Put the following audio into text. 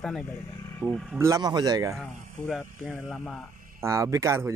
नहीं बढ़ेगा, वो लम्बा हो जाएगा। हाँ, पूरा पेड़ लम्बा। हाँ, बेकार हो।